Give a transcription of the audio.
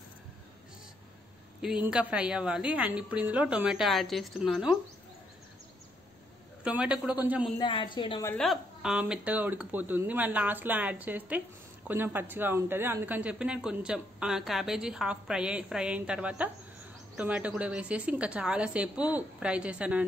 ఇది ఇంకా ఫ్రై అవ్వాలి. అండ్ ఇప్పుడు ఇందులో టొమాటో యాడ్ చేస్తున్నాను. టొమాటో కూడా కొంచెం ముందే యాడ్ చేయడం వల్ల మెత్తగా ఉడికిపోతుంది. మనం లాస్ట్లో యాడ్ చేస్తే కొంచెం పచ్చిగా ఉంటుంది. అందుకని చెప్పి నేను కొంచెం cabbage half fry అయిన తర్వాత టొమాటో కూడా వేసేసి ఇంకా చాలాసేపు ఫ్రై చేశాను.